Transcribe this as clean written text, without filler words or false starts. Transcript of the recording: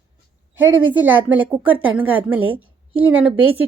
2 whistle ಆದಮೇಲೆ cooker ತಣ್ಣಗಾದ್ಮೇಲೆ ಇಲ್ಲಿ ನಾನು ಬೇಯಿಸಿ.